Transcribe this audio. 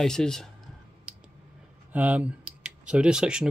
Cases. So this section